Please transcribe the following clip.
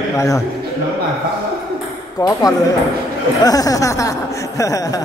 Rồi rồi. Có qua lưới rồi.